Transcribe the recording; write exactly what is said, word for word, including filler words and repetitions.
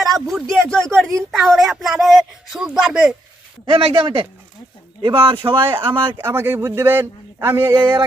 Vote দিয়ে জয় করে দিন, তাহলে আপনাদের সুখ বাড়বে। এ মাইক দে আমাকে। এবার সবাই আমার আমাকে ভোট দেবেন। আমি এই এলাকা।